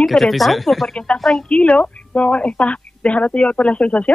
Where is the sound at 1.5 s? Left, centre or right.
Left.